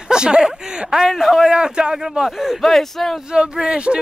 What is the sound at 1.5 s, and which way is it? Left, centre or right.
Speech, right.